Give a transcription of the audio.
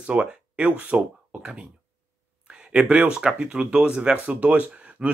Pessoa. Eu sou o caminho. Hebreus capítulo 12, verso 2, nos